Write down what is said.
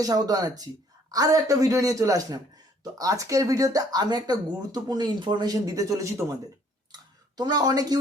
স্বাগত জানাচ্ছি। আরও একটা ভিডিও নিয়ে চলে আসলাম। তো আজকের ভিডিওতে আমি একটা গুরুত্বপূর্ণ ইনফরমেশন দিতে চলেছি তোমাদের। তোমরা অনেক।